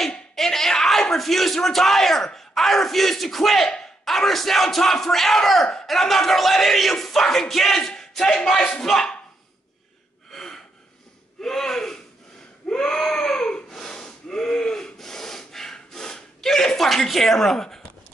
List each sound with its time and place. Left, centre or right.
0.1 s speech: centre
10.3 s gasp: centre
12.6 s baby cry: centre
13.7 s sawing: centre